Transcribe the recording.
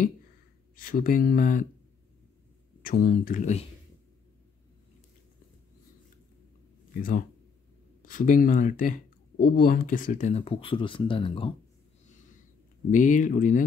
수백만 종들의. 그래서 수백만 할 때 of와 함께 쓸 때는 복수로 쓴다는 거. 매일 우리는.